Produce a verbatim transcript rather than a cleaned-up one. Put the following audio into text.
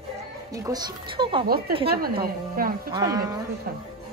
이거 식초가 머스트 그렇게 좋다고. 그냥 추천이네, 아. 추천.